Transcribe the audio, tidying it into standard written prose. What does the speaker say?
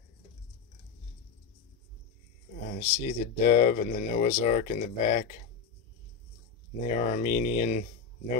I see the dove and the Noah's Ark in the back. The Armenian. No.